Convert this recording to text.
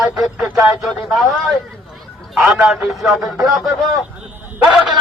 দেখতে চাই, যদি না হয় আমরা ডিসি অফিস ঘেরাও করবো, উপজেলা।